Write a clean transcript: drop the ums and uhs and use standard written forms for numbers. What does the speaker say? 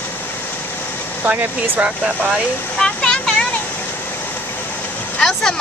Black Eyed Peas, Rock That Body. Rock That Body. I also have